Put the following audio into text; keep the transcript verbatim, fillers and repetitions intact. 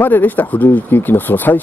まででした。古行きのその最